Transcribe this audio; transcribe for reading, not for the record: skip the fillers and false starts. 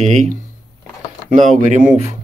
Okay. Now we remove